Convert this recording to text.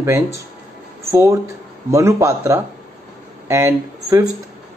Bench, fourth Manu Patra, and fifth